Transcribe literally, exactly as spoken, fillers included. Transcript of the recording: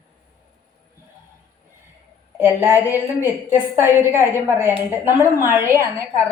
എല്ലാവരിൽ നിന്നും വ്യത്യസ്തമായ ഒരു കാര്യം പറയാനുണ്ട്. നമ്മൾ മഴയാണ്.